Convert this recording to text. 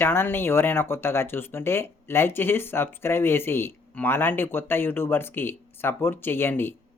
ఛానల్ని ఎవరైనా కొత్తగా చూస్తుంటే లైక్ చేసి సబ్స్క్రైబ్ చేసి మాలాంటి కొత్త యూట్యూబర్స్కి సపోర్ట్ చేయండి.